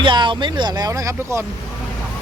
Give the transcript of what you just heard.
ยาวไม่เหลือแล้วนะครับทุกคน